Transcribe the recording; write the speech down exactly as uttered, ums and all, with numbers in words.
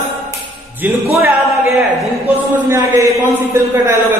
जिनको याद आ गया है, जिनको समझ में आ गया ये कौन सी फिल्म का डायलॉग है।